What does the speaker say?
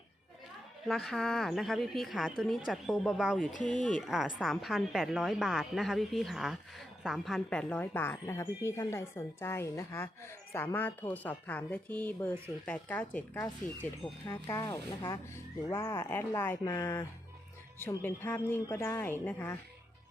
ราคานะคะพี่ๆขาตัวนี้จัดโปรเบาๆอยู่ที่3,800 บาทนะคะพี่ๆขา3,800 บาทนะคะพี่ๆท่านใดสนใจนะคะ สามารถโทรสอบถามได้ที่เบอร์ 0897947659 นะคะ หรือว่า add ไลน์มา ชมเป็นภาพนิ่งก็ได้นะคะ